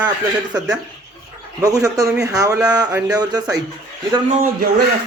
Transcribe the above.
आपल्यासाठी सध्या. बघू शकता तुम्ही हा वाला अंड्यावरचा साईज. मित्रांनो, जेवढं जास्त.